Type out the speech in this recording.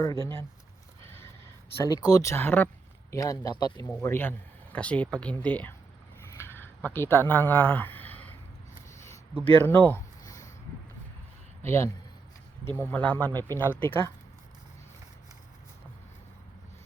Ganyan. Sa likod, sa harap, yan, dapat i-mower yan. Kasi pag hindi, makita ng gobyerno, ayan, hindi mo malaman, may penalty ka.